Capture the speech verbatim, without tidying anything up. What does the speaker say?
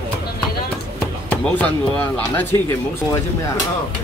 唔好信我啊！男人千祈唔好信我，知唔知啊？